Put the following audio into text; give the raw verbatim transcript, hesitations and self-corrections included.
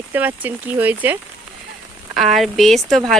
দেখতে পাচ্ছেন কি হয়েছে। আর বেশ তো ভালো।